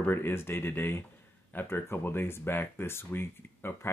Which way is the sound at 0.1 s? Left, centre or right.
Left.